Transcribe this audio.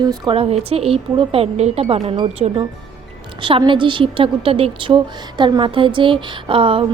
Use করা হয়েছে এই পুরো প্যান্ডেলটা বানানোর জন্য। সামনে যে শিব ঠাকুরটা দেখছো, তার মাথায় যে।